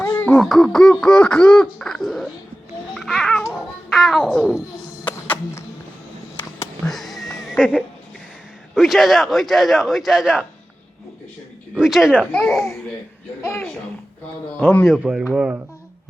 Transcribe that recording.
Kuk kuk kuk kuk kuk. Au. Uçacak, uçacak, uçacak. Uçacak. Ham yaparım ha.